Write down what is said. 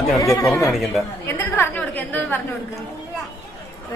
തുറന്ന് കാണിക്കണ്ട. എന്തെങ്കിലും പറഞ്ഞു കൊടുക്ക്, എന്തോ പറഞ്ഞു കൊടുക്ക്.